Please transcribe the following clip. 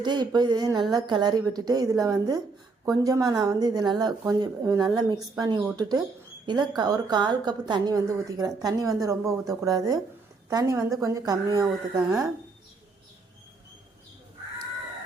இப்போ இதை நல்லா கிளறி விட்டுட்டு இதில் வந்து கொஞ்சமாக நான் வந்து இதை நல்லா கொஞ்சம் நல்லா மிக்ஸ் பண்ணி விட்டுட்டு இதில் ஒரு 1/4 கப்பு தண்ணி வந்து ஊற்றிக்கிறேன். தண்ணி வந்து ரொம்ப ஊற்றக்கூடாது, தண்ணி வந்து கொஞ்சம் கம்மியாக ஊற்றிக்கோங்க.